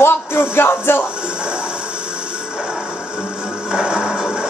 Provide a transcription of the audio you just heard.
Walkthrough of Godzilla.